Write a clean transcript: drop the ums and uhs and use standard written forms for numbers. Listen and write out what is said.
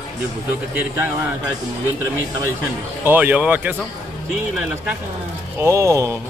Digo, pues yo qué quiere que haga, va, ¿sabe? Como yo entre mí estaba diciendo. Oh, ¿llevaba queso? Sí, la de las cajas. Oh.